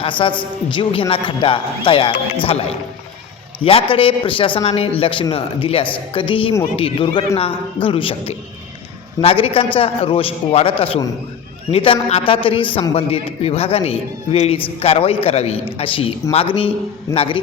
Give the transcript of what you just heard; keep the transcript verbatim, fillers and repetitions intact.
असाच जीवघेणा खड्डा तयार झाला आहे. याकडे प्रशासनाने लक्ष न दिल्यास कधीही मोठी दुर्घटना घडू शकते. नागरिकांचा रोष वाढत असून निदान आता तरी संबंधित विभागाने वेळीच कारवाई करावी, अशी मागणी नागरिक.